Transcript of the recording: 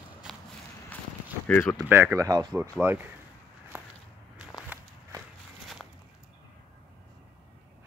Here's what the back of the house looks like.